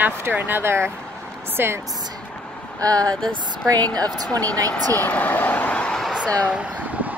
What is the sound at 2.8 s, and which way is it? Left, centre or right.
Speech, right.